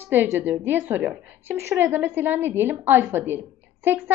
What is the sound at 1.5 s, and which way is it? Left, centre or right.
Speech, right.